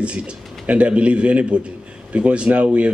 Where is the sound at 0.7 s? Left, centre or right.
Right.